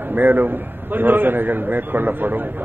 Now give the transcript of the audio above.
மேலும் யோசனைகள் மேற்கொள்ளப்படும்.